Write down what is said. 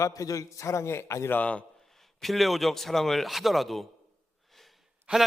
아가페적 사랑이 아니라 필레오적 사랑을 하더라도.